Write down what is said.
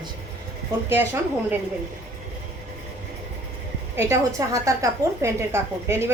Full cash on home ডেলিভারিতে। এটা হচ্ছে হাতার কাপড়, প্যান্টের কাপড়। ডেলিভারি।